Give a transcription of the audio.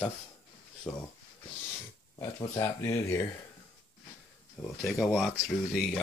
Stuff. So that's what's happening in here. We'll take a walk through the